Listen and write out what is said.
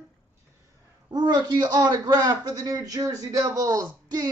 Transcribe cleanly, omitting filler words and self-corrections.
Rookie autograph for the New Jersey Devils,